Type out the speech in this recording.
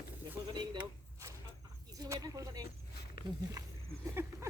เดี๋ยวคนกันเองเดี๋ยว อีกสักเม็ดนะคนกันเอง